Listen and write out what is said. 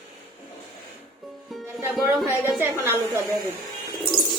তেলটা গরম হয়ে গেছে, এখন আলুটা দিয়ে দেব।